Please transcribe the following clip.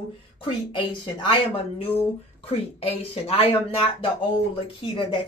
Creation. I am a new creation. I am not the old Laketta that